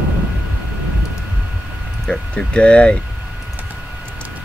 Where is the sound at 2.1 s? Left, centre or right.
Centre.